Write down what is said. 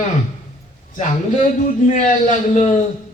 चांगलं दूध मिळायला लागलं.